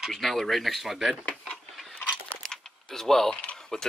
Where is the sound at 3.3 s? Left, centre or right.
Left.